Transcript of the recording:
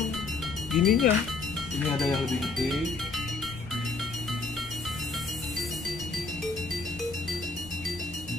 Ininya. Ini ada yang lebih gede.